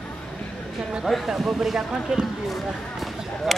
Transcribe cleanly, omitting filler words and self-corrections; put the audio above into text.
Quero meu troféu. Vou brigar com aquele Bill lá.